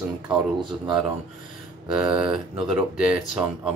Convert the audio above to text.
And corals and that on. Another update on